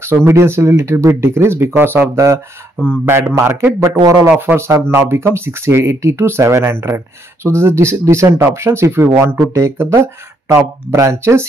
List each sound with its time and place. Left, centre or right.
0.0 s speech: right
2.1 s speech: right